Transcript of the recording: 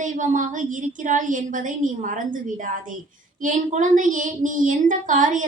தெய்வமாக இருக்கிறாள் என்பதை நீ மறந்து விடாதே. என் குழந்தையே, நீ எந்த காரிய